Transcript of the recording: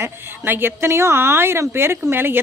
நான் எத்தனையோ ஆயிரம் பேருக்கு மேலே.